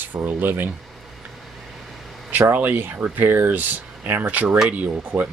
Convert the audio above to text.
For a living. Charlie repairs amateur radio equipment.